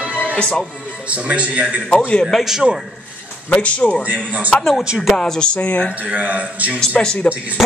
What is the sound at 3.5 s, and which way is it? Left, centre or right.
Speech, left.